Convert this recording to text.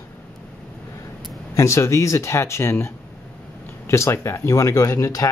And so these attach in just like that. You want to go ahead and attach.